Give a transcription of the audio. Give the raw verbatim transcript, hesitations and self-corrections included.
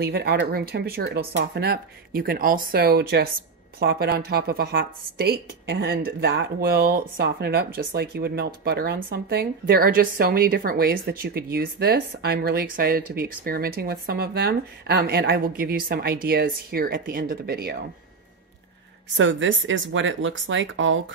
Leave it out at room temperature, it'll soften up. You can also just plop it on top of a hot steak and that will soften it up just like you would melt butter on something. There are just so many different ways that you could use this. I'm really excited to be experimenting with some of them, um, and I will give you some ideas here at the end of the video. So this is what it looks like all